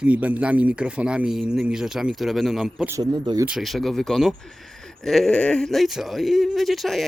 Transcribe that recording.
Bębnami, mikrofonami i innymi rzeczami, które będą nam potrzebne do jutrzejszego wykonu. No i co? I będzie trzeba.